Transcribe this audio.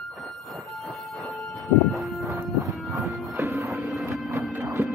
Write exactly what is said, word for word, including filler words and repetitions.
(no speech)